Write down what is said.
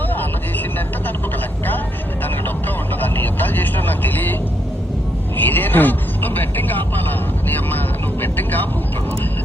అన్న చేసిందంటే దానికి ఒక లెక్క, దానికి డొక్క ఉండదు. అన్ని యుద్ధాలు చేసినా నాకు తెలియ. ఏదైనా నువ్వు బెట్టింగ్ ఆపాలా నీ అమ్మ, నువ్వు బెట్టింగ్ ఆపు ఇప్పుడు.